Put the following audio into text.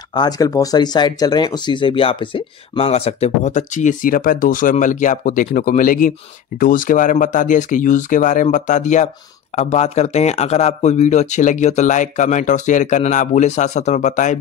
आजकल बहुत सारी साइट चल रहे हैं, उसी से भी आप इसे मंगा सकते हैं। बहुत अच्छी ये सिरप है, 200 ml की आपको देखने को मिलेगी। डोज के बारे में बता दिया, इसके यूज़ के बारे में बता दिया। अब बात करते हैं, अगर आपको वीडियो अच्छी लगी हो तो लाइक, कमेंट और शेयर करना ना भूले। साथ साथ में बताएं।